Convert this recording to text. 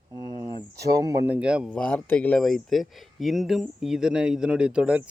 ஜெபம் பண்ணுங்க. வார்த்தைகளை வைத்து இன்றும் இதனுடைய தொடர்ச்சி.